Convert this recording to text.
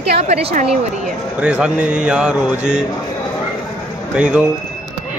क्या परेशानी हो रही है? परेशानी यहाँ रोज कहीं तो।